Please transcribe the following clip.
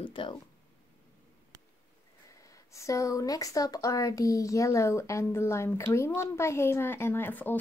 Though. So next up are the yellow and the lime green one by Hema, and I've